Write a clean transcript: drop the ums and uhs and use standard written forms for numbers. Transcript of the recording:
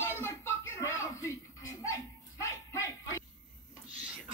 Out of my fucking house! Hey! Hey! Hey!